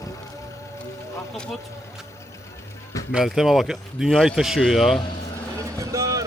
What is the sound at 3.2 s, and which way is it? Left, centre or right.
A man's voice, centre.